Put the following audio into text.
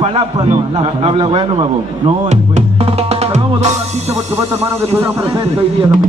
Lampa, no, Lampa. Habla weá nomás, vos. No, pues. Saludamos a todos los artistas, por supuesto, hermano, que estuvieron presentes hoy día también.